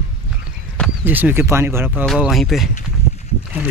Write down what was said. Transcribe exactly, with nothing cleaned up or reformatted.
जिसमें कि पानी भरा पड़ा होगा वहीं पे।